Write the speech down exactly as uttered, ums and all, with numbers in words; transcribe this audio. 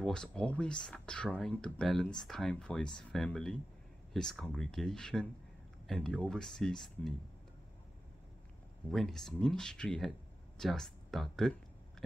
Was always trying to balance time for his family, his congregation, and the overseas need. When his ministry had just started.